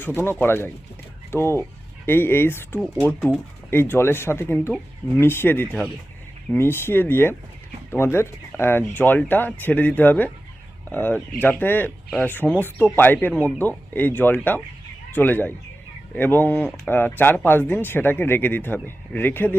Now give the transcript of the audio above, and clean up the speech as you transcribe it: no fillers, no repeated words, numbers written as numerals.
শোধনও করা যায়। তো এই H2O2 এই জলের সাথে কিন্তু মিশিয়ে দিতে হবে। মিশিয়ে দিয়ে তোমাদের জলটা ছেড়ে দিতে হবে, যাতে সমস্ত পাইপের মধ্যে এই জলটা চলে যায় এবং 4-5 দিন সেটাকে রেখে দিতে হবে। রেখে দিয়ে।